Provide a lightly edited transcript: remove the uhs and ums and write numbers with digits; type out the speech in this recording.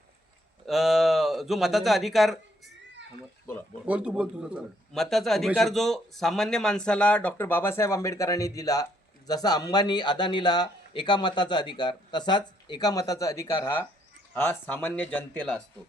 जो मताचा अधिकार बोला बोला. बोल तू, बोल तुझं चालेल. मताचा अधिकार जो सामान्य माणसाला डॉक्टर बाबासाहेब आंबेडकरांनी दिला, जसा अंबानी अदानीला एका मताचा अधिकार, तसाच एका मताचा अधिकार हा सामान्य जनतेला असतो.